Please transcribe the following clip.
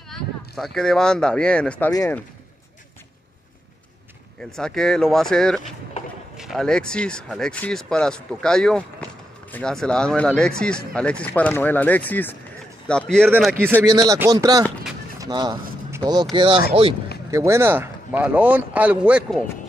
Saque de banda, bien, está bien. El saque lo va a hacer Alexis. Alexis para su tocayo. Venga, se la da Noel Alexis. Alexis para Noel Alexis. La pierden, aquí se viene la contra. Nada, todo queda. ¡Uy! ¡Qué buena! Balón al hueco.